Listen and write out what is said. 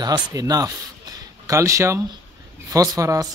Has enough calcium, phosphorus.